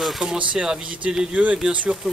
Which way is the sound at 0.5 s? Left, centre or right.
Right.